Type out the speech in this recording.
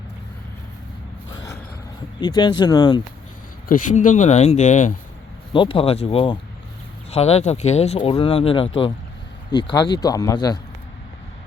이 펜스는 그 힘든 건 아닌데 높아가지고 사다리 타고 계속 오르락내리락 또 이 각이 또 안 맞아.